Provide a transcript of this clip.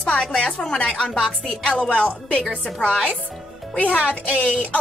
Spyglass from when I unboxed the LOL Bigger Surprise. We have a